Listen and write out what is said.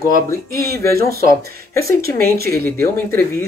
Goblin. E vejam só, recentemente ele deu uma entrevista.